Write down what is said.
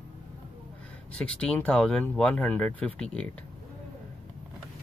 16,158.